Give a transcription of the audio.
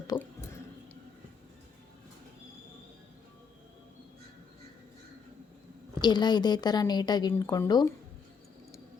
ಎಲ್ಲ ಇದೇ ಥರ ನೀಟಾಗಿ ಹಿಂಡ್ಕೊಂಡು.